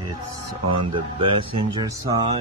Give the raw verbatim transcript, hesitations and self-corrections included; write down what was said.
It's on the passenger side.